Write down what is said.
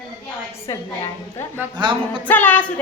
सगळे आहेत. हा, मग. चला, असू.